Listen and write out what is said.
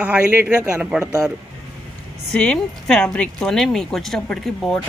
హైలైట్గా కనపడతారు. సేమ్ ఫ్యాబ్రిక్తోనే మీకు వచ్చేటప్పటికి బాటమ్.